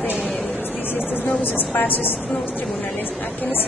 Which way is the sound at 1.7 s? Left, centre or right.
Left.